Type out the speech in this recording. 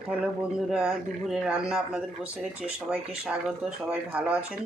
Hello বন্ধুরা, দুপুরে রান্না আপনাদের বসে গেছে, সবাইকে স্বাগত। সবাই ভালো আছেন?